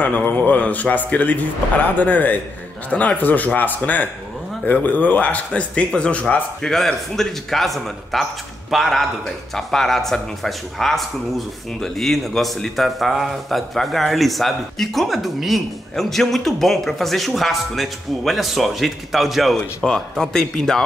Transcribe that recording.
Mano, a churrasqueira ali vive parada, né, velho? Tá na hora de fazer um churrasco, né? Porra. Eu acho que nós tem que fazer um churrasco. Porque, galera, o fundo ali de casa, mano, tá, tipo, parado, velho. Tá parado, sabe? Não faz churrasco, não usa o fundo ali, o negócio ali tá devagar ali, sabe? E como é domingo, é um dia muito bom pra fazer churrasco, né? Tipo, olha só o jeito que tá o dia hoje. Ó, tá um tempinho da